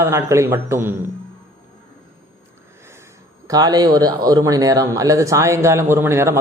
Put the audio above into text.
நாட்களில் மட்டும் காலை ஒரு மணி நேரம் அல்லது சாயங்காலம் ஒரு மணி நேரம்.